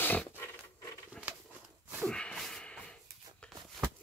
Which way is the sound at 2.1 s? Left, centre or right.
Centre.